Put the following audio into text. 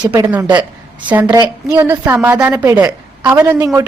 ദേഷ്യപ്പെടുന്നുണ്ട്. ചന്ദ്രെ, നീ ഒന്ന് സമാധാനപ്പെട്. അവനൊന്നിങ്ങോട്ട്.